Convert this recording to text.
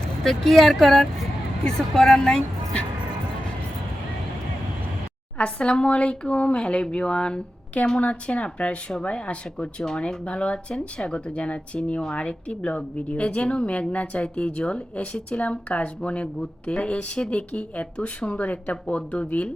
তো কি আর করার, কিছু করার নাই। আসসালামু আলাইকুম, হ্যালো এভরিওয়ান, কেমন আছেন আপনারা সবাই? আশা করছি অনেক ভালো আছেন। স্বাগত জানাচ্ছি নিউ আরেকটি ব্লগ ভিডিও। এ যেন মেঘনা চাইতেই জল। এসেছিলাম কাশবনে ঘুরতে, এসে দেখি এত সুন্দর একটা পদ্ম বিল।